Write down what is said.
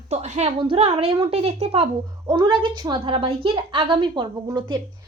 তো হ্যাঁ বন্ধুরা, আমরা এমনটাই দেখতে পাবো অনুরাগের ছোঁয়া ধারাবাহিকের আগামী পর্বগুলোতে।